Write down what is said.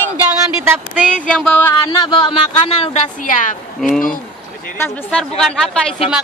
Jangan ditaptis, yang bawa anak bawa makanan udah siap. Itu tas besar bukan apa, isi.